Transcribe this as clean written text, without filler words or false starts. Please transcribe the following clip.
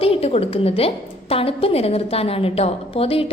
ഇട്ട് കൊടുക്കുന്നത് തണുപ്പ് നിലനിർത്താനാണ് കേട്ടോ. പൊതയിട്ട്.